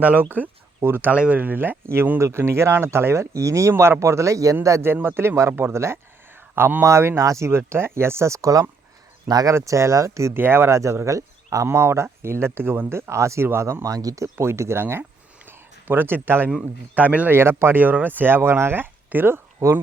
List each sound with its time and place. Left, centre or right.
0.0 s speech: right
1.1 s speech: centre; by 4.9 s right
4.9 s a man's voice: right
6.8 s speech: right
10.3 s speech: right
11.0 s speech: right
14.3 s speech: right
15.4 s a sound: right
16.5 s a man's voice: centre
17.2 s speech: right
19.6 s speech: right